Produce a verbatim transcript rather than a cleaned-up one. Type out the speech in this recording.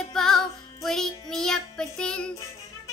Hippo would eat me up, but then.